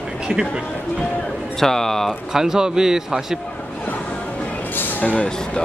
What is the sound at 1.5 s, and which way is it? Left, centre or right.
Speech, centre.